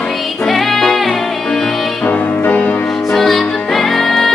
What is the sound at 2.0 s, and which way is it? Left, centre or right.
Music, left.